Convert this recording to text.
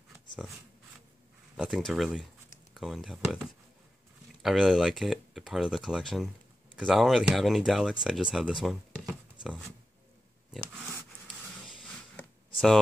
So, nothing to really go in depth with. I really like it, part of the collection, because I don't really have any Daleks, I just have this one. So, yeah. So,